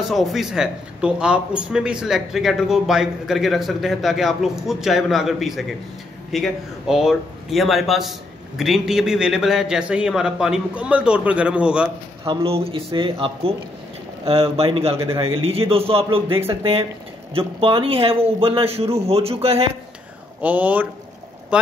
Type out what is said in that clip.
सा ऑफिस है तो आप उसमें भी इस इलेक्ट्रिक केटल को बाय करके रख सकते हैं ताकि आप लोग खुद चाय बनाकर पी सकें, ठीक है। और ये हमारे पास ग्रीन टी भी अवेलेबल है। जैसे ही हमारा पानी मुकम्मल तौर पर गर्म होगा हम लोग इसे आपको बाहर निकाल के दिखाएंगे। लीजिए दोस्तों, आप लोग देख सकते हैं जो पानी है वो उबलना शुरू हो चुका है और।